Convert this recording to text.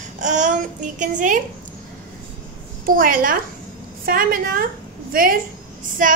You can say Puella, Femina, Vir,